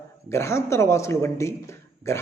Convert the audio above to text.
గ్రహాంతర వాసులు వంటి.